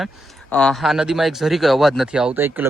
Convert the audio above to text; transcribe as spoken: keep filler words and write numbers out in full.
અ, આ નદીમાં એક જરી કંઈ અવાજ નથી આવતો. એક કિલો.